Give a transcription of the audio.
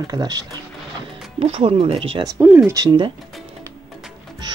Arkadaşlar. Bu formu vereceğiz. Bunun içinde.